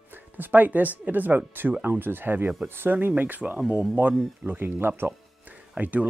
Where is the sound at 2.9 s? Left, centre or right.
Right.